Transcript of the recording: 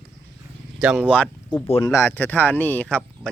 จังหวัดอุบลราชธานีครับ